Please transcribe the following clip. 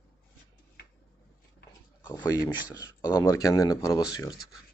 Kafayı yemişler. Adamlar kendilerine para basıyor artık.